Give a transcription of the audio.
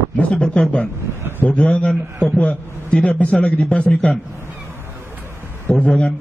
Mesti berkorban. Perjuangan Papua tidak bisa lagi dibasmikan. Perjuangan.